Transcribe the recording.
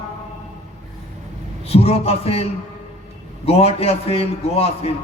सुरत असेल, गुवाहाटी असेल, गोवा असेल.